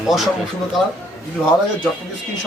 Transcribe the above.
অসম্ভব সুন্দর কালার। যদি ভালো লাগে ঝটপট স্ক্রিনশট।